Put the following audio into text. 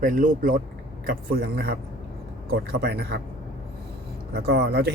เป็นรูปรถกับเฟืองนะครับ กดเข้าไปนะครับ แล้วก็เราจะ